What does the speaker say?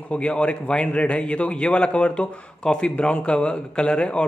हो गया और एक वाइन रेड है। ये वाला कवर तो coffee brown colour है और।